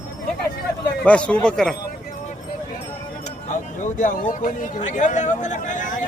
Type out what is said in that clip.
बस उभं करा. घेऊ द्या हो, कोणी घेऊ द्या.